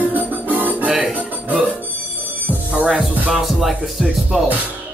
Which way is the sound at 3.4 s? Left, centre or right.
Centre.